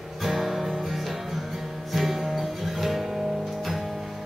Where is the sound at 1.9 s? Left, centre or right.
Centre.